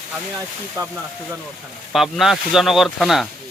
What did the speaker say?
আমি আসছি পাবনা সুজানগর থানা। পাবনা সুজানগর থানা।